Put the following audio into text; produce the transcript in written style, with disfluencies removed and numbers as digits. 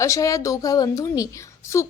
अशा या दोघा बंधूंनी.